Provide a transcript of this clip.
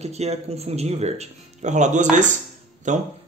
Aqui é com fundinho verde. Vai rolar duas vezes, então.